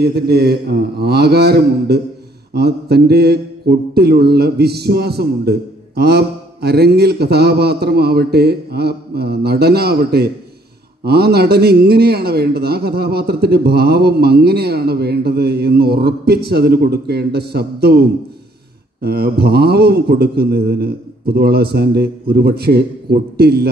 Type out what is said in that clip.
അദ്ദേഹത്തിന്റെ ആകാരമുണ്ട്, ആ തന്റെ കൊട്ടിലുള്ള വിശ്വാസമുണ്ട്. ആ അരങ്ങിൽ കഥാപാത്രമാവട്ടെ, ആ നടനാവട്ടെ, ആ നടന് ഇങ്ങനെയാണ് വേണ്ടത്, ആ കഥാപാത്രത്തിന്റെ ഭാവം അങ്ങനെയാണ് വേണ്ടത് എന്ന് ഉറപ്പിച്ച് അതിന് കൊടുക്കേണ്ട ശബ്ദവും ഭാവവും കൊടുക്കുന്നതിന് പൊതുവാളാശാന്റെ ഒരുപക്ഷെ കൊട്ടില്ല.